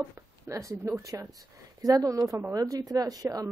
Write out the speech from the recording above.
And I said, no chance. Because I don't know if I'm allergic to that shit or